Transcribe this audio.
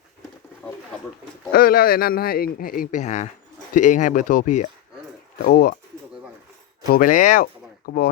ขับรถสปอร์ต เออแล้วไอ้นั่นให้เองไปหา ที่เองให้เบอร์โทรพี่อะ เออ แต่โออะ พี่โทรไปบ้าง โทรไปแล้ว เขาว่าไง ก็บอก